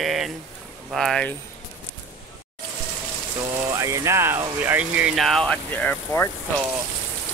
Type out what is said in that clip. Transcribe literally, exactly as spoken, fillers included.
Bye. So, ayan na. We are here now at the airport. So,